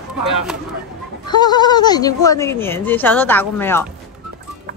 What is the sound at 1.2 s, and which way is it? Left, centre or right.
Speech, centre.